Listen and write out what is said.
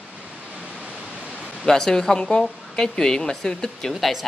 Và sư không có cái chuyện mà sư tích trữ tài sản.